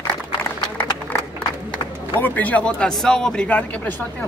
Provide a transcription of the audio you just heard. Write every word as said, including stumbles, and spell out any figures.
Vamos pedir a votação. Obrigado quem prestou atenção.